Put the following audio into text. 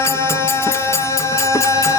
(no speech)